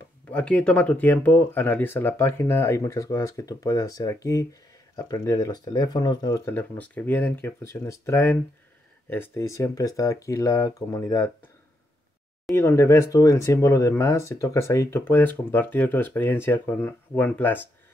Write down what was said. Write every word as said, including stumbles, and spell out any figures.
Aquí toma tu tiempo, analiza la página, hay muchas cosas que tú puedes hacer aquí, aprender de los teléfonos, nuevos teléfonos que vienen, qué funciones traen, este, y siempre está aquí la comunidad. Y donde ves tú el símbolo de más, si tocas ahí, tú puedes compartir tu experiencia con OnePlus.